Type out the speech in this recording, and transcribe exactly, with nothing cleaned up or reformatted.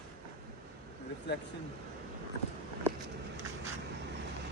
Reflection.